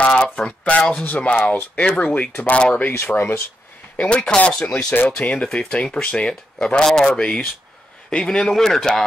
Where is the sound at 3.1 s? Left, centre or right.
Left.